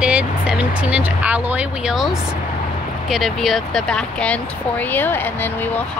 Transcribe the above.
17-inch alloy wheels. Get a view of the back end for you, and then we will hop